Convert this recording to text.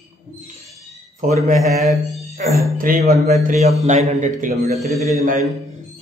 4 में है 3 1/3 of 900 kilometre, 3 3 9।